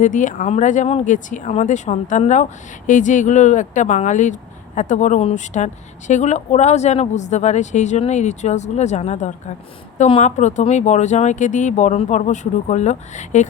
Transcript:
দিয়ে আমরা যেমন গেছি, আমাদের সন্তানরাও এই যে এগুলো একটা বাঙালির এত বড় অনুষ্ঠান, সেগুলো ওরাও যেন বুঝতে পারে, সেই জন্য এই রিচুয়ালসগুলো জানা দরকার। তো মা প্রথমেই বড় জামাইকে দিয়েই বরণ পর্ব শুরু করলো।